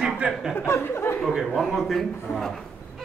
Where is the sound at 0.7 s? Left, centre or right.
Left.